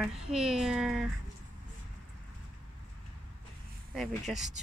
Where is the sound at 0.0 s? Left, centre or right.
Centre.